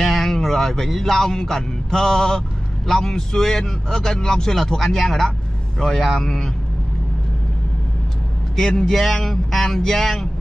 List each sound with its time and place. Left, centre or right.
0.0 s music: centre
2.9 s speech: centre
8.5 s speech: centre